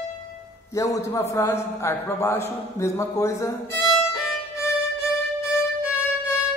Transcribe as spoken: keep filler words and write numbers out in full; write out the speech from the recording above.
E a última frase, arco para baixo, mesma coisa.